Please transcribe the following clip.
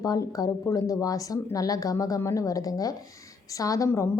பால் கருப்புளுந்து வாசம் நல்லா கமகமன்னு வருதுங்க. சாதம் ரொம்ப.